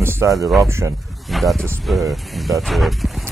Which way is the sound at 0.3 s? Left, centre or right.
Centre.